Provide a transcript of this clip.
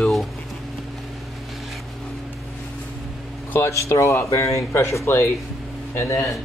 Clutch throwout bearing, pressure plate, and then